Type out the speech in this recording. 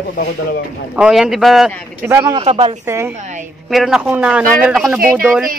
Oh, yan, 'di ba? 'Di ba mga kabalse? Meron akong na ano, meron akong nabudol.